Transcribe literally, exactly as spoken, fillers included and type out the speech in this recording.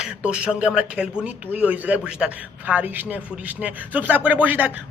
তোর সঙ্গে আমরা খেলবো নি, তুই ওই জায়গায় বসে থাক, ফারিস নে ফুরিস নে, চুপচাপ করে বসে থাক।